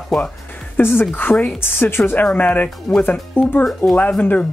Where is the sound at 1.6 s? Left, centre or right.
Left.